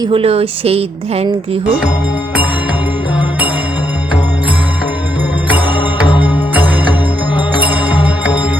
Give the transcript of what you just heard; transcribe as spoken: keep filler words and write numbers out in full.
হলো সেই ধ্যান গৃহ।